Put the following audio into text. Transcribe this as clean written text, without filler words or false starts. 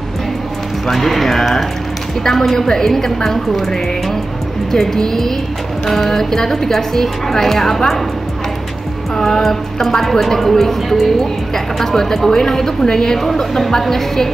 Selanjutnya kita mau nyobain kentang goreng. Jadi kita tuh dikasih kayak apa? Tempat buat take away gitu, kayak kertas buat take away. Nah, itu gunanya itu untuk tempat nge-shake.